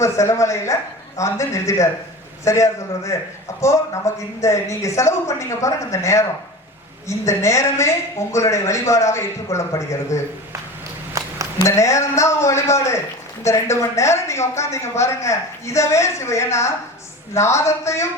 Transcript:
செலமலையில வந்து நிறுத்திட்டார். சரியா சொல்றது? அப்போ நமக்கு இந்த நீங்க செலவு பண்ணீங்க பாருங்க, இந்த நேரம், இந்த நேரமே உங்களுடைய வழிபாடாக ஏற்றுக்கொள்ளப்படுகிறது. இந்த நேரம் தான் உங்க வழிபாடு. இந்த 2 மணி நேரம் நீங்க உட்காந்தீங்க பாருங்க, இதவே சிவ. ஏன்னா நாதத்தையும்